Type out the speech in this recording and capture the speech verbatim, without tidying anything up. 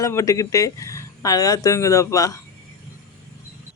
போட்டுக்கிட்டு அழகாக தூங்குதப்பா.